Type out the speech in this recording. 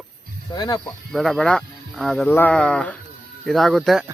ಬೇಡ ಬೇಡ, ಅದೆಲ್ಲ ಇದಾಗುತ್ತೆ.